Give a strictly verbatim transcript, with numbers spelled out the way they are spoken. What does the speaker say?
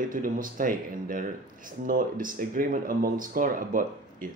To the mustahik, and there is no disagreement among scholars about it.